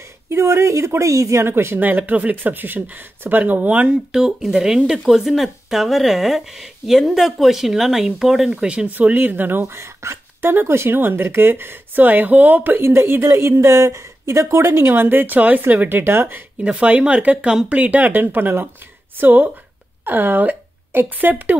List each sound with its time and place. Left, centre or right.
0.3 s speech: right
1.8 s speech: right
16.6 s speech: centre